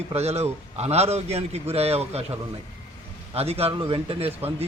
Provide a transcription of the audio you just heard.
ప్రజలు అనారోగ్యానికి గురయ్యే అవకాశాలు ఉన్నాయి. అధికారులు వెంటనే స్పందించి.